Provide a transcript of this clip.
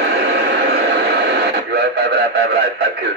You are 5959, thank you.